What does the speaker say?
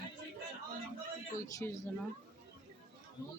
Bu 200 lira.